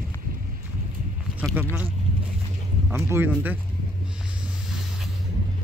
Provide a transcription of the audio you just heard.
잠깐만, 안 보이는데?